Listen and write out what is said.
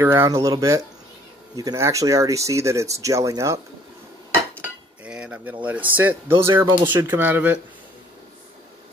Around a little bit. You can actually already see that it's gelling up. And I'm going to let it sit. Those air bubbles should come out of it.